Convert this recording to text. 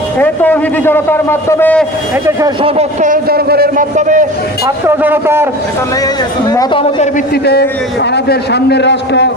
এই তৌহিদি জনতার মাধ্যমে, এদেশের সর্বস্তরের জনগণের মাধ্যমে, ছাত্র জনতার মতামতের ভিত্তিতে আমাদের সামনের রাষ্ট্র।